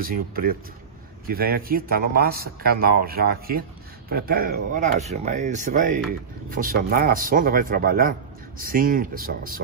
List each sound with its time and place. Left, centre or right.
0.0 s speech: right